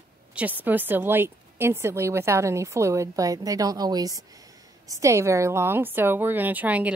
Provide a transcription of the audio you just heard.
Just supposed to light instantly without any fluid, but they don't always stay very long. So we're going to try and get